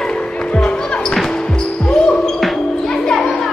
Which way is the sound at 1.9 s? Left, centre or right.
Centre.